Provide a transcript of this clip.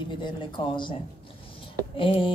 Vedere le cose. E